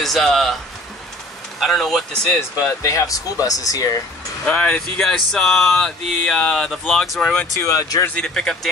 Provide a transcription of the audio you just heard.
I don't know what this is, but they have school buses here. All right, if you guys saw the vlogs where I went to Jersey to pick up